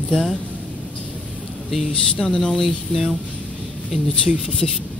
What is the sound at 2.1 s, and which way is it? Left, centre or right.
Speech, left.